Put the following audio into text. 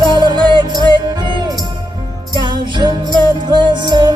Pas le regretter, car je mettrai.